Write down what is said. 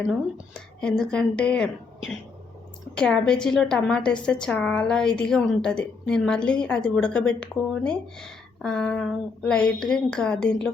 ఎందుకంటే క్యాబేజీలో టమాటా వేస్తే చాలా ఇదిగా ఉంటుంది. నేను మళ్ళీ అది ఉడకబెట్టుకొని లైట్గా ఇంకా దీంట్లో.